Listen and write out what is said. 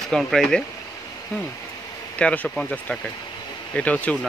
Discount প্রাইসে 1350 টাকায়। এটা হচ্ছে উড়না।